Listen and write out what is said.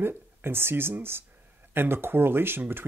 And seasons, and the correlation between